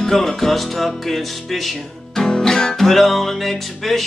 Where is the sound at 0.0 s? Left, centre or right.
Centre.